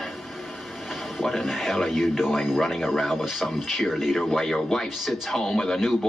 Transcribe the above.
What in the hell are you doing running around with some cheerleader while your wife sits home with a newborn?